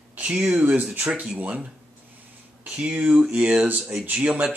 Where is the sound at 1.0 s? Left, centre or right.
Centre.